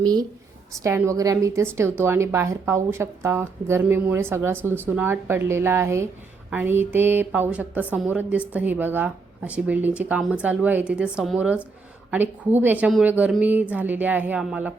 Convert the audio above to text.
मी stand वगैरे आम्ही इथेच ठेवतो. आणि बाहेर पाहू शकता, गरमीमुळे सगळा सुनसुनाट पडलेला आहे. आणि इथे पाहू शकता, समोरच दिसतं हे बघा, अशी बिल्डिंगची कामं चालू आहे तिथे समोरच. आणि खूप याच्यामुळे गरमी झालेली आहे आम्हाला.